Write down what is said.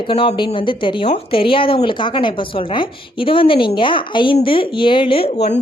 வைக்கணும் அப்படின்னு வந்து தெரியும். தெரியாதவங்களுக்காக நான் இப்போ சொல்கிறேன். இது வந்து நீங்கள் 5, 7, 9.